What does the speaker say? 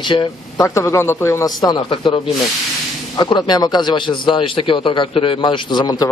Tak to wygląda tutaj u nas w Stanach, tak to robimy. Akurat miałem okazję właśnie znaleźć takiego trucka, który ma już to zamontowane.